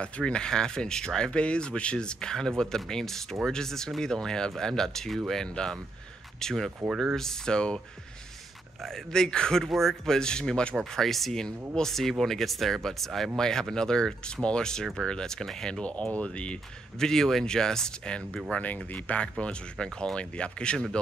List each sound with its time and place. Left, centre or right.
0.0 s speech: centre
8.8 s speech: centre
10.8 s speech: centre
15.8 s speech: left
17.0 s speech: centre
18.5 s speech: left